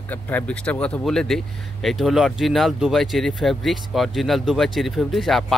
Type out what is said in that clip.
ফ্যাব্রিক্সটার কথা বলে দিই, এটা হলো original Dubai cherry fabrics, original Dubai cherry fabrics. আর